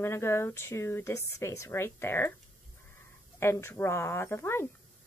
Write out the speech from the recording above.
I'm going to go to this space right there and draw the line.